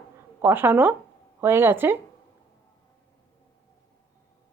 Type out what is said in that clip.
কষানো হয়ে গেছে।